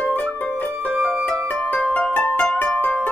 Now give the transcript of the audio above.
(no speech)